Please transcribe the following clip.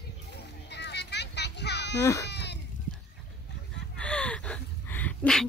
ដាច់។